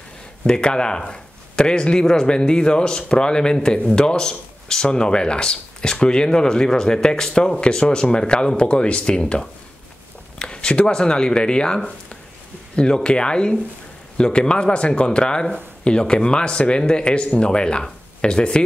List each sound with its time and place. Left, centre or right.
0.4 s speech: centre